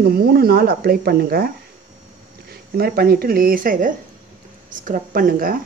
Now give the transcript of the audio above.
நீங்கள் 3 நாள் அப்ளை பண்ணுங்கள். இது மாதிரி பண்ணிவிட்டு லேசாக இதை ஸ்க்ரப் பண்ணுங்கள்.